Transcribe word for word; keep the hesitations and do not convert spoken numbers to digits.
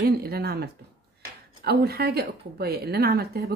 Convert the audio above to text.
اللي أنا عملته. أول حاجة الكوباية اللي أنا عملتها.